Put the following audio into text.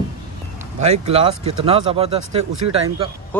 भाई ग्लास कितना ज़बरदस्त है उसी टाइम का।